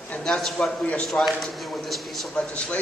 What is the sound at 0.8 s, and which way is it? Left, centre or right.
Speech, left.